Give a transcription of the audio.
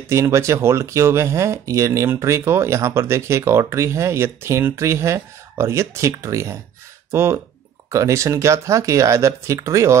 तीन बच्चे होल्ड किए हुए हैं ये नीम ट्री को। यहाँ पर देखिए एक और ट्री है, ये थिन ट्री है और ये थिक ट्री है। तो कंडीशन क्या था कि either thick tree और